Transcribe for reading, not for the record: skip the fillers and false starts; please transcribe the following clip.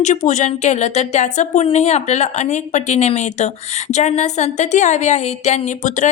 पूजन केलं तर त्याचं पुण्यही आपल्याला अनेक पटीने मिळतं. ज्यांना संतती हवी आहे त्यांनी पुत्र.